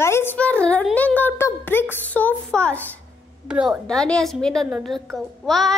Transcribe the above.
Guys, we're running out of bricks so fast. Bro, Daddy has made another cow. Why?